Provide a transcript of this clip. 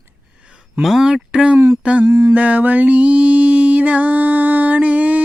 மாற்றம் தந்தவள் நீதானே.